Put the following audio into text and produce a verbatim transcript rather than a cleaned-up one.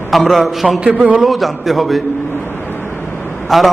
আমরা সংক্ষেপে হলেও জানতে হবে। আর।